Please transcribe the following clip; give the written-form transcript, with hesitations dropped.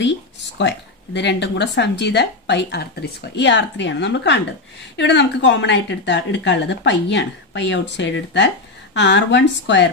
Square. ഇത് രണ്ടും കൂടെ സം ചെയ്താൽ pi R3 square. ഈ R3 ആണ് നമ്മൾ കാണേണ്ടത്. ഇവിടെ നമുക്ക് കോമൺ ആയിട്ട് എടുക്കാനുള്ളത് പൈ ആണ്. Pi out side എടുത്താൽ R1 square.